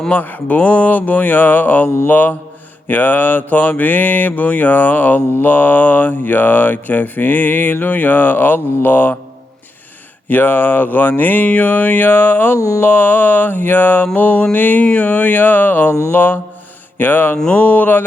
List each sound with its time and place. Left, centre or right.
0.1 s mantra: left
5.4 s speech: left
10.2 s speech: left
14.1 s mantra: left
16.1 s speech: left
17.3 s a sound: centre
17.6 s mantra: left